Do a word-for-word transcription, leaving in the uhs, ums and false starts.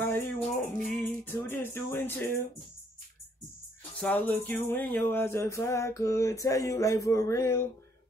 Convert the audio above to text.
Why you want me to just do and chill? So I look you in your eyes if I could tell you like for real.